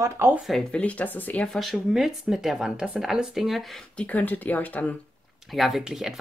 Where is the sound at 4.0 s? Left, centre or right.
Left.